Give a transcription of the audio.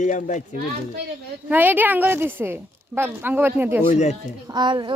না, এটি আঙ্গরে দিছে, আঙ্গ বাত নিয়ে দিয়ে আর।